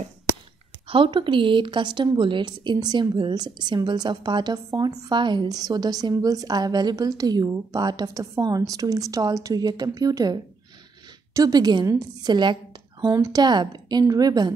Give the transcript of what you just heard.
How to create custom bullets in symbols, symbols of part of font files, so the symbols are available to you, part of the fonts to install to your computer. To begin, select Home tab in ribbon.